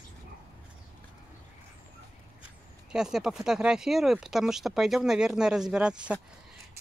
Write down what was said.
Сейчас я пофотографирую, потому что пойдем, наверное, разбираться.